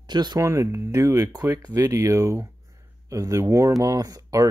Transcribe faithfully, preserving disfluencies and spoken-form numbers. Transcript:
Just wanted to do a quick video of the Warmoth